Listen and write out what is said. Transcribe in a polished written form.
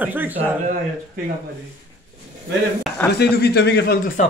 Você que sabe, eu te pegar pra dentro. Gostei do vídeo também que ele falou do sapato.